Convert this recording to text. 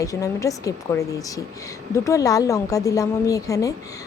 জন্য আমি এটা স্কিপ করে দিয়েছি। দুটো লাল লঙ্কা দিলাম আমি এখানে।